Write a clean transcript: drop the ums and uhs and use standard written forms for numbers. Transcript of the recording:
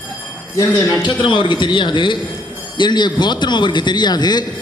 என்னுடைய நட்சத்திரம் அவருக்கு தெரியாது, என்னுடைய கோத்திரம் அவருக்கு தெரியாது.